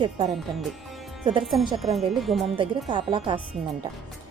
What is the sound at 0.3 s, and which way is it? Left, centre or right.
Speech, centre.